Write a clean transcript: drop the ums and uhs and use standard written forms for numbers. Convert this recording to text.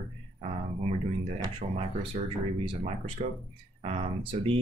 When we're doing the actual microsurgery, we use a microscope. So